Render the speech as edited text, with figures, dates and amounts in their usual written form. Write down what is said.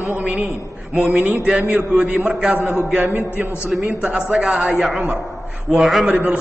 Lmu'miniin, mu'miniinta amiirkoodii, markaasna hoggaamintii muslimiinta asaga ahaaya Cumar, waa Cumar ibn.